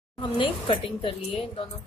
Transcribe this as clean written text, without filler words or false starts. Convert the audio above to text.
हमने कटिंग कर ली है इन दोनों।